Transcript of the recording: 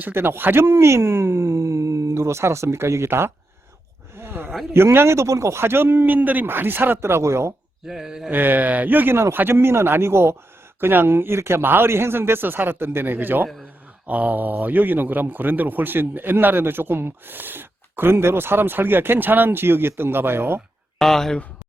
때는 화전민으로 살았습니까? 여기 다? 아니, 영양에도 보니까 화전민들이 많이 살았더라고요. 예, 예. 예, 여기는 화전민은 아니고 그냥 이렇게 마을이 형성돼서 살았던 데네, 그죠? 예, 예. 여기는 그럼 그런 대로 훨씬 옛날에는 조금 그런 대로 사람 살기가 괜찮은 지역이었던가 봐요. 아유.